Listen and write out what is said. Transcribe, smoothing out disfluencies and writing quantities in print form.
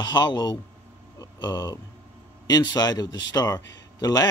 Hollow inside of the star. The last